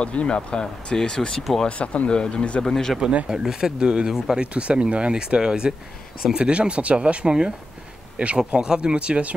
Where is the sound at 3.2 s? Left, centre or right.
Centre.